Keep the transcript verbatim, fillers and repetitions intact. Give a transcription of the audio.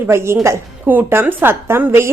வையுங்கள். கூட்டம், சத்தம், வெயில்.